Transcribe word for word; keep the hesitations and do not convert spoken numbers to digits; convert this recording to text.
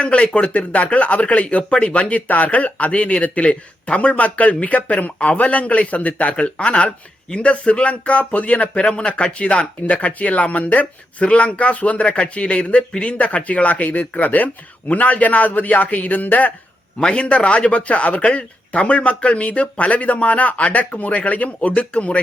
கொடுத்திருந்தார்கள். அவர்களை எப்படி வஞ்சித்தார்கள். அதே நேரத்திலே தமிழ் மக்கள் மிக பெரும் அவலங்களை சந்தித்தார்கள். ஆனால் இந்த ஸ்ரீலங்கா பொதுஜன பெரமுன கட்சி தான், இந்த கட்சியெல்லாம் வந்து ஸ்ரீலங்கா சுதந்திர கட்சியிலிருந்து பிரிந்த கட்சிகளாக இருக்கிறது. முன்னாள் ஜனாதிபதியாக இருந்த மஹிந்த ராஜபக்ச அவர்கள் தமிழ் மக்கள் மீது பலவிதமான அடக்குமுறைகளையும் ஒடுக்குமுறை.